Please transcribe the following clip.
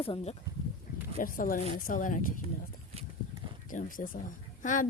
Salıncak. Biraz sallanayım, sallanan çekeyim biraz da. Canım size sallan. Ha.